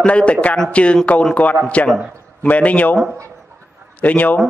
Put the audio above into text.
នៅតែកាន់ជើងកូនគាត់អញ្ចឹង មែនទេញោម? អើញោម។